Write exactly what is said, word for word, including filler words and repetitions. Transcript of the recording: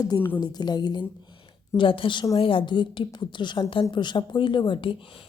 দিন গণিতে লাগিলেন। যথাসময়ে রাধু একটি পুত্র সন্তান প্রসব করিল বটে।